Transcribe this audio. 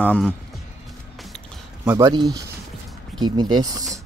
My buddy gave me this.